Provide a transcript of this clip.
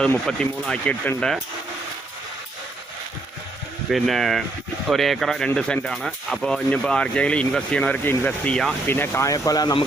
33 ആക്കിയിട്ടുണ്ട്. പിന്നെ 1 ഏക്കർ 2 സെൻറ്റാണ്. അപ്പോൾ ഇനിയിപ്പോൾ ആർക്കെങ്കിലും ഇൻവെസ്റ്റ് ചെയ്യണവർക്ക് ഇൻവെസ്റ്റ് ചെയ്യാം. പിന്നെ കായക്കൊല നമുക്ക്.